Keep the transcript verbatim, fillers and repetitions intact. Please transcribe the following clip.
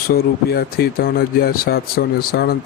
રૂપિયાથી ત્રણ હજાર સાતસો ને સાડત્રીસ.